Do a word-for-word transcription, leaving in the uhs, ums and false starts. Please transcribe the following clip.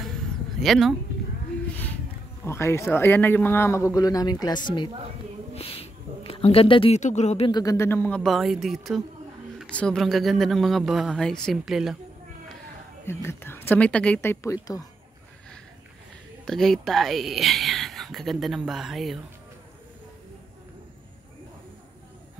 Ayan, no? Okay, so ayan na yung mga magugulo namin classmate. Ang ganda dito, grabe, ang gaganda ng mga bahay dito. Sobrang gaganda ng mga bahay, simple lang. Ang ganda. Sa may Tagaytay po ito. Tagaytay. Ayan, ang gaganda ng bahay, oh.